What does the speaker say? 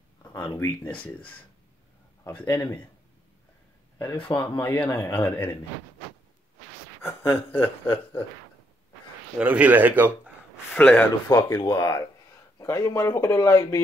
and weaknesses of his enemy. Elephant Man, you and I are not the enemy. I'm gonna be like a fly on the fucking wall. 'Cause you motherfucker don't like me.